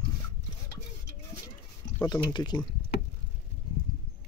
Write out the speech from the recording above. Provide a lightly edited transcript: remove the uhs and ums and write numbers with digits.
Bota a mantequinha.